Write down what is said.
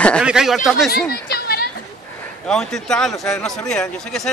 Ya me caigo hartas veces. Vamos a intentarlo, o sea, no se rían. Yo sé que se